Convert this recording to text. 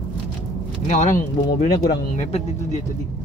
Ini orang bawa mobilnya kurang mepet itu dia tadi.